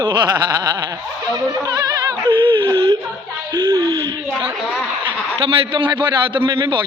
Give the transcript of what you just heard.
ทำไมต้องให้พ่อดาวทำไมไม่บอก